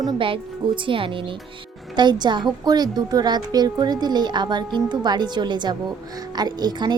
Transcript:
কোনো ব্যাগ গুছিয়ে আনিনি, তাই যা হোক করে দুটো রাত বের করে দিলেই আবার কিন্তু বাড়ি চলে যাব। আর এখানে।